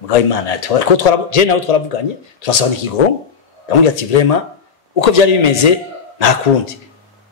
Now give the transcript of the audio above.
Mugabo Imana yatwa ko je nawe twaravuganye, turasaba n'ikigongo, ndamubwira ati: "Vraiment, uko byari bimeze nta kundi."